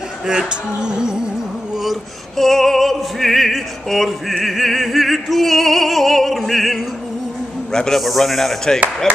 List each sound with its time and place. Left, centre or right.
0.3 s a sound: centre
2.3 s opera: centre
7.9 s opera: centre
9.1 s speech: centre